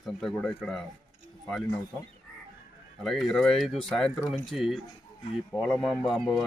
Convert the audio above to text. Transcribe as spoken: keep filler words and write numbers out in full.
అంతా కూడా ఇక్కడ పాలిన్ అవుతాం. అలాగే ఇరవై ఐదు సాయంత్రం నుంచి ఈ పోలమాంబ అమ్మవారి.